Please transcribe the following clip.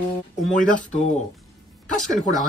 思い出すと、確かにこれ。